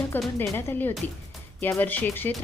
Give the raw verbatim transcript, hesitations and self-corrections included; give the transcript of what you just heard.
करून देण्यात आली होती. यावर्षी एकशे.